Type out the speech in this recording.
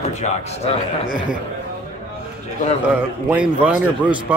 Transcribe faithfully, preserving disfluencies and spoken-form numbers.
Jocks today. Uh, Wayne Viner, Bruce.